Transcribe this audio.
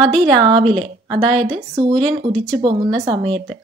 അതിരാവിലെ, അതായത് സൂര്യൻ ഉദിച്ചു പൊങ്ങുന്ന സമയത്ത്.